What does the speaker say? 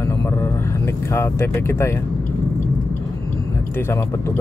Nomor NIK KTP kita ya. Nanti sama petugas.